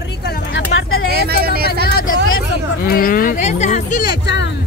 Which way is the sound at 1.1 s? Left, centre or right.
Right.